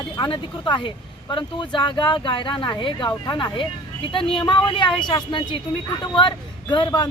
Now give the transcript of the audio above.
अनधिकृत आहे, परंतु जागा गायरान आहे, गावठाण आहे, तिथं नियमावली आहे शासनाची. तुम्ही कुठं वर घर बांधू.